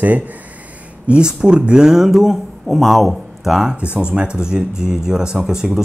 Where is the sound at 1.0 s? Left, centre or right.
Centre.